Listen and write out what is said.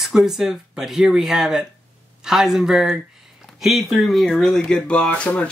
Exclusive, but here we have it. Heisenberg. He threw me a really good box. I'm going to